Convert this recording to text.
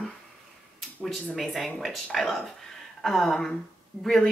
Which is amazing, which I love. Really